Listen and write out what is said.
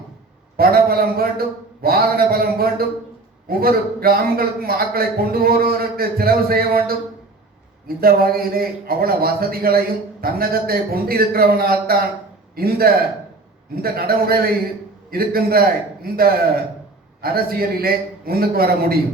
பணபலம் வேண்டும், வாகன பலம் வேண்டும், ஒவ்வொரு கிராமங்களுக்கும் ஆட்களை கொண்டு வருவதற்கு செலவு செய்ய வேண்டும். இந்த வகையிலே அவ்வளவு வசதிகளையும் தன்னகத்தை கொண்டிருக்கிறவனால் தான் இந்த நடைமுறையில் இருக்கின்ற இந்த அரசியலிலே முன்னுக்கு வர முடியும்.